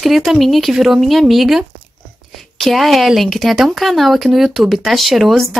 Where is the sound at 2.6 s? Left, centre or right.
Centre.